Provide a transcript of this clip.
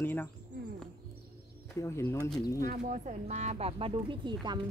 นี้เนาะ เที่ยวเห็นโน่นเห็นนี่ มาโบเซินมาแบบมาดูพิธีกรรม